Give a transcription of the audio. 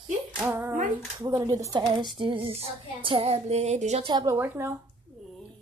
We're gonna do the fastest tablet. Does your tablet work now? Yeah.